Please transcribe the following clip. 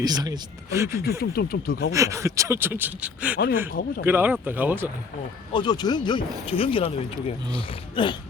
이상해진다. 아니 좀 더 가보자. 좀. 아니, 한번 가보자. 그래, 알았다. 가보자. 저 연기 나네, 왼쪽에. 어.